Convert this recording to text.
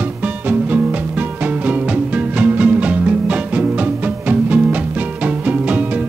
(no speech)